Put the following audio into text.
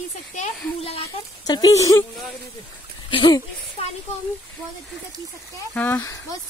P सकते हैं मुंह लगाकर। चल पी। इस पानी को हम बहुत अच्छे से पी सकते हैं। हाँ। बहुत।